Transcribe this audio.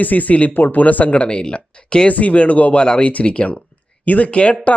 AICCയിൽ ഇപ്പോൾ പുനഃസംഘടനയില്ല. KC Venugopal അറിയിച്ചിരിക്കുകയാണ്. ഇത് കേട്ട